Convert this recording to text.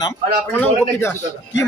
আমার নাম গোপী দাস। কি?